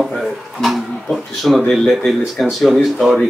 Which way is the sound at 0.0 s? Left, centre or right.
Centre.